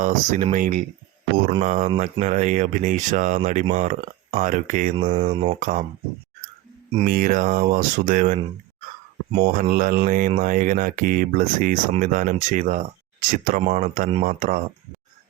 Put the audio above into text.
സിനിമയിൽ പൂർണ്ണ നഗ്നരായി അഭിനയിച്ച നടിമാർ ആരൊക്കെയെന്ന് നോക്കാം. മീര വാസുദേവൻ. മോഹൻലാലിനെ നായകനാക്കി ബ്ലസ്സി സംവിധാനം ചെയ്ത ചിത്രമാണ് തന്മാത്ര.